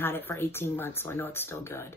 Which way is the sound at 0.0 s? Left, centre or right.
Centre.